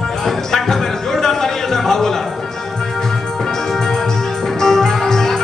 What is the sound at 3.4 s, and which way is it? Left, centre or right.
Music, centre.